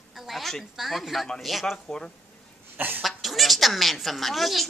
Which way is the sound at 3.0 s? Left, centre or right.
Centre.